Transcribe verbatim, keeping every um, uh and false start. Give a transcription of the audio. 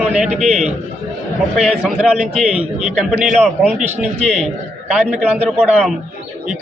నేటికి ముప్పై ఐదు సంవత్సరాల నుంచి ఈ కంపెనీలో ఫౌండేషన్ నుంచి కార్మికులందరూ కూడా ఈ.